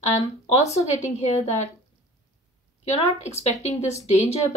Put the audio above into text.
I'm also getting here that you're not expecting this danger,